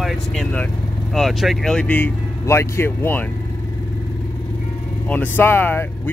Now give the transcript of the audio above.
Lights in the Trakke LED light kit 1. On the side, we